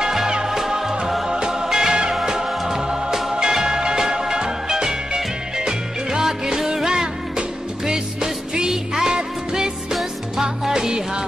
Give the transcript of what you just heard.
Rocking around the Christmas tree at the Christmas party hop.